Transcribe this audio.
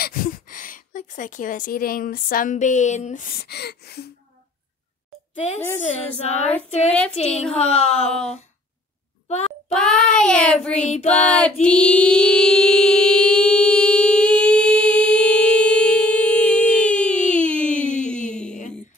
Looks like he was eating some beans. This is our thrifting haul. Bye, everybody!